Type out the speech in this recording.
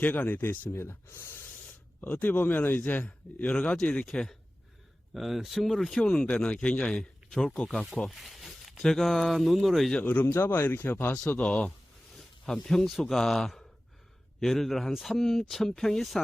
개간이 되어 있습니다. 어떻게 보면은 이제 여러 가지 이렇게 식물을 키우는 데는 굉장히 좋을 것 같고, 제가 눈으로 이제 으름잡아 이렇게 봤어도 한 평수가 예를 들어 한 3,000평 이상.